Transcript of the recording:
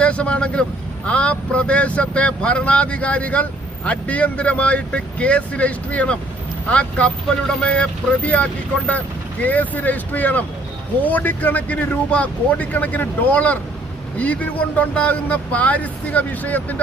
പ്രദേശമാണെങ്കിലും ആ പ്രദേശത്തെ ഭരണാധികാരികൾ അടിയന്തിരമായിട്ട് കേസ് രജിസ്റ്റർ ചെയ്യണം. ആ കപ്പലുടമയെ പ്രതിയാക്കിക്കൊണ്ട് കേസ് രജിസ്റ്റർ ചെയ്യണം. കോടിക്കണക്കിന് രൂപ, കോടിക്കണക്കിന് ഡോളർ ഇതുകൊണ്ടുണ്ടാകുന്ന പാരിസ്ഥിതിക വിഷയത്തിന്റെ.